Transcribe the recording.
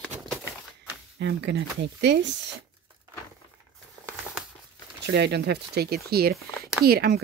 I'm gonna take this. Actually, I don't have to take it here. Here I'm